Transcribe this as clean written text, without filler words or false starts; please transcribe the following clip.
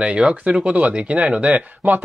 ね、予約することができないので、まあ、